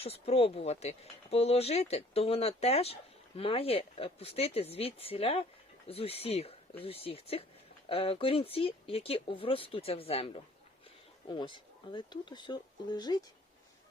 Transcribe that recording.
Спробувати положити, то вона теж має пустити звідсіля з усіх цих корінці, які вростуться в землю. Ось. Але тут ось лежить.